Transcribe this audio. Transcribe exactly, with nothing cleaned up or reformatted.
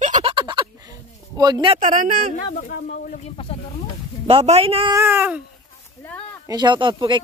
Wag na, tara na. Na, baka mahulog yung pasador mo. Bye-bye na. Shout out po kay